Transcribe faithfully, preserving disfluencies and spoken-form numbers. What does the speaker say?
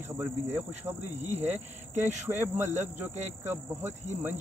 खबर भी है। खुशखबरी ये है कि शोएब मलिक जो कि एक बहुत ही।